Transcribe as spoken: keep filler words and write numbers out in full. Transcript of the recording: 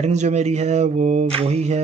जो मेरी है वो वही है।